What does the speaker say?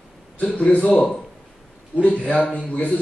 저는 그래서 우리 대한민국에서.